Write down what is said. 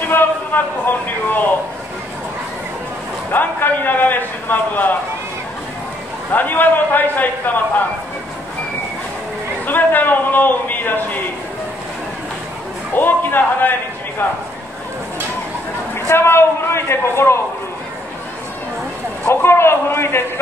島渦巻く本流を眼下に眺め静まるは、なにわの大社生玉さん。すべてのものを生み出し、大きな花へ導かん。御霊を奮いて心を奮う、心を奮いて。